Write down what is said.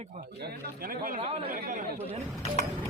వెనకాల.